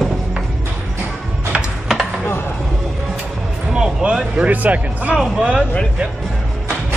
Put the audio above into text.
Come on, bud. 30 seconds. Come on, bud. Ready? Yep.